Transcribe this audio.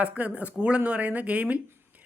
സ്കൂളെന്ന് പറയുന്ന ഗെയിമിൽ.